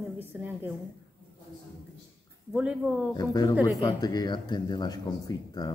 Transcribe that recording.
Ne ho visto neanche uno. Volevo È vero quel fatto che attende la sconfitta?